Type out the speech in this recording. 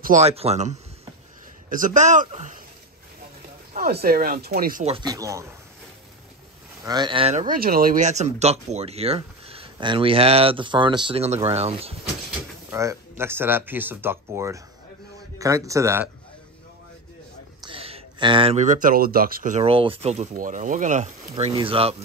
Ply plenum is about, I would say, around 24 feet long. All right, and originally we had some duckboard here, and we had the furnace sitting on the ground, right, next to that piece of duckboard, connected to that. And we ripped out all the ducts because they're all filled with water. And we're gonna bring these up.